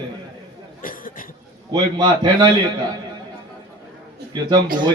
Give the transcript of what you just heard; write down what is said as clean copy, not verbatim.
કોઈ માથે ના લેતા કે ચમ.